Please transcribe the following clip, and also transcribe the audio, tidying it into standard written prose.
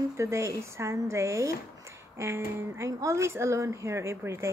Today is Sunday and I'm always alone here every day.